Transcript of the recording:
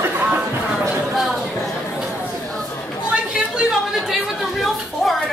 Oh, I can't believe I'm on a date with a real foreigner.